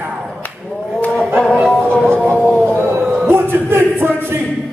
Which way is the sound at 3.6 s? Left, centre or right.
Right.